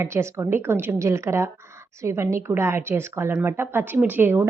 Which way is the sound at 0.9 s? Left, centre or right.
Right.